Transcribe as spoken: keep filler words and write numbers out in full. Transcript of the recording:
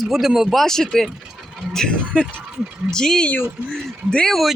Будемо бачити дію, диво.